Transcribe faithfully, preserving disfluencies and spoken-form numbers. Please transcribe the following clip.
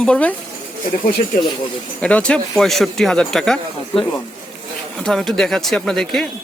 পড়বে? এটা পঁয়ষট্টি হাজার পড়বে। এটা হচ্ছে পঁয়ষট্টি হাজার টাকা। তো আমি একটু দেখাচ্ছি আপনাদেরকে।